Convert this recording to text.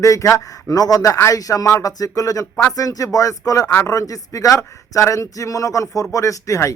দেখা নগদে আইসা মালটা চেক করলে যেন 5 ইঞ্চি ভয়েস কলের 18 ইঞ্চি স্পিকার, 4 ইঞ্চি মনে করেন 4 4 ST high.